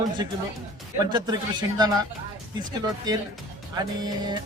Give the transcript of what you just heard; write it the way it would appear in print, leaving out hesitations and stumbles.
200 kilo, 75 kilo शेंगदाणा, 30 kilo तेल आणि.